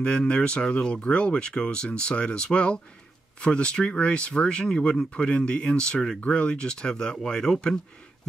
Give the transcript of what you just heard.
And then there's our little grill, which goes inside as well. For the Street Race version, you wouldn't put in the inserted grill, you just have that wide open.